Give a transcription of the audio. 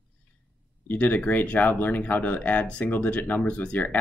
You did a great job learning how to add single-digit numbers with your